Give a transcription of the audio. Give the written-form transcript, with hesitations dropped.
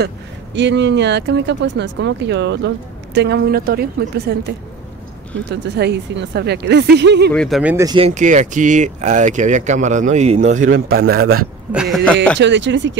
Y en mi unidad académica pues no es como que yo lo tenga muy notorio, muy presente. Entonces ahí sí no sabría qué decir. Porque también decían que aquí que había cámaras, ¿no? Y no sirven para nada. De hecho ni siquiera.